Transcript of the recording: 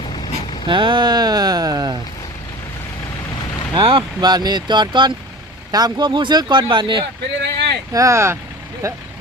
ເອົາ ບາດນີ້ຈອດກ່ອນ ถามความรู้สึกก่อนบาดนี้ เป็นจั่งใดอ้าย